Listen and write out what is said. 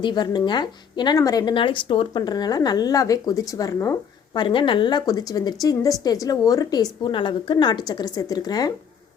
வரணுங்க. ஏன்னா நம்ம 2 நாளைக்கு ஸ்டோர் பண்ணுறதுனால நல்லாவே கொதிச்சு வரணும். பாருங்கள், நல்லா கொதிச்சு வந்துருச்சு. இந்த ஸ்டேஜில் 1 டீஸ்பூன் அளவுக்கு நாட்டு சக்கரை சேர்த்துருக்குறேன்.